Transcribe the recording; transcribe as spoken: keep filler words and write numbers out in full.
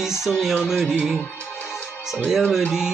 Sans rien me dire, sans rien me dire.